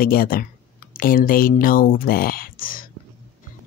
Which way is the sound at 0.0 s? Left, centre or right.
Left.